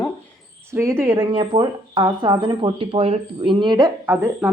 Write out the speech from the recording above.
ശ്രീതു ഇറങ്ങിയപ്പോൾ ആ സാധനം പൊട്ടിപ്പോയാൽ പിന്നീട് അത്.